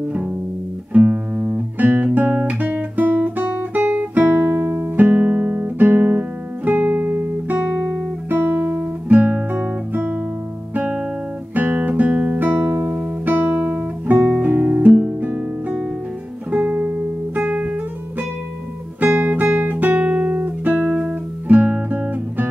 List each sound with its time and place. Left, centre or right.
0.1 s music: centre
2.1 s guitar: right
5.9 s music: right
8.4 s guitar: right
9.9 s music: right
15.1 s guitar: right
16.5 s music: right
18.9 s music: right